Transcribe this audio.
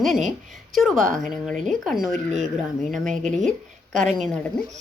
അങ്ങനെ ചെറുവാഹനങ്ങളിൽ കണ്ണൂരിലെ ഗ്രാമീണ മേഖലയിൽ കറങ്ങി നടന്ന്.